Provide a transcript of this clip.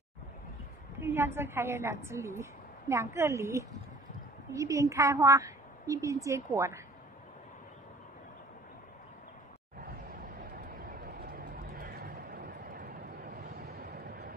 看一下这还有两只梨，两个梨，一边开花一边结果的。